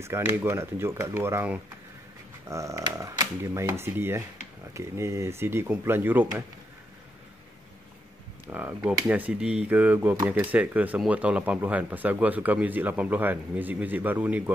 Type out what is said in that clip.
Sekarang ni gua nak tunjuk kat dua orang dia main CD eh. Okey, ni CD kumpulan Europe eh. Gua punya CD ke, gua punya kaset ke, semua tahun 80-an. Pasal gua suka muzik 80-an. Muzik-muzik baru ni gua